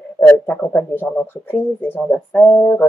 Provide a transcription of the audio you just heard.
Tu accompagnes des gens d'entreprise, des gens d'affaires.